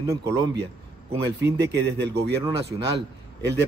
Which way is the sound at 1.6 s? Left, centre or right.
Right.